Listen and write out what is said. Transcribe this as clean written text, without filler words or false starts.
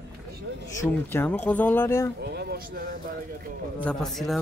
Shumkami qozonlari ham? Zapaskalar.